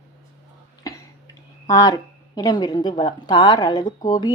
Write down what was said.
6. இடமிருந்து வலம். தார் அல்லது கோபி.